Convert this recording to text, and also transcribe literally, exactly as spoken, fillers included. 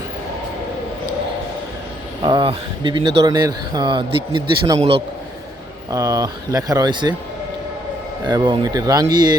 বিভিন্ন ধরনের দিক নির্দেশনামূলক লেখা রয়েছে এবং এটি রাঙিয়ে।